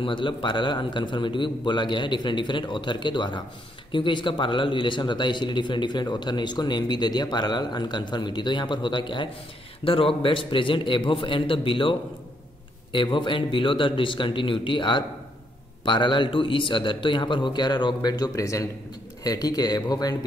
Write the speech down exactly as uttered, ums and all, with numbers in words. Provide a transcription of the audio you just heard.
मतलब parallel unconformity भी बोला गया है different different author के द्वारा, क्योंकि इसका पैरेलल रिलेशन रहता है, इसीलिए different different author ने इसको नेम भी दे दिया पैरेलल अनकन्फर्मिटी। तो यहाँ पर होता क्या है, the rock beds present above and the below above and below the discontinuity are parallel to each other. तो यहाँ पर हो क्या रहा है, रॉक बेड जो प्रेजेंट है, ठीक है, एबव एंड।